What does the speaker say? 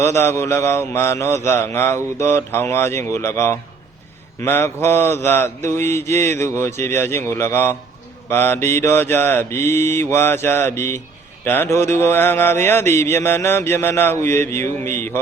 ဒေါသကို၎င်း၊ မာနောစ ငါဟူသော ထောင်လွှားခြင်းကို၎င်း၊ မခောစ သူ၏ကျေးဇူးကို ချေဖျက်ခြင်းကို၎င်း၊ ပါတိတော ကြားအပ်ပြီ၊ ဝါရှာအပ်ပြီ။ တံ ထိုသူကို အဟံ ငါဘုရားသည် ဗြာဟ္မဏံ ဗြာဟ္မဏဟူ၍ ပြုမည်ဟေ